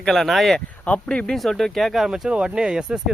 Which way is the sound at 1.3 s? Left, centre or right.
Centre.